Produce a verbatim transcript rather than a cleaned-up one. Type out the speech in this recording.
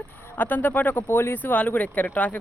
అతనితో పాటు ఒక పోలీసు వాళ్ళు కూడా ఎక్కారు, ట్రాఫిక్.